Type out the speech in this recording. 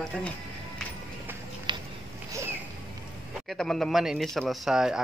Oke teman-teman, ini selesai.